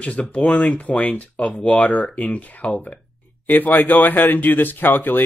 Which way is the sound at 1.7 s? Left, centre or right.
Left.